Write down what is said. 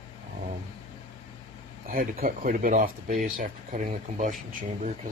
I had to cut quite a bit off the base after cutting the combustion chamber because